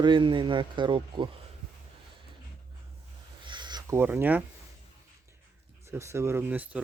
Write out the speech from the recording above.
Вторинний на коробку шкворня. Це все виробництво.